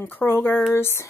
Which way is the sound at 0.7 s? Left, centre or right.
Left.